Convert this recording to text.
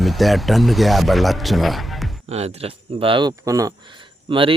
అమ్మితే టన్నుకి 50 లక్షలు. అదిరా, బాగా ఒప్పుకున్నావు. మరి.